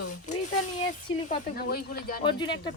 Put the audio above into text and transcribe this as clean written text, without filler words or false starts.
তুই তো নিয়ে এসেছিলি কত, ওইগুলো অর্জুন একটা।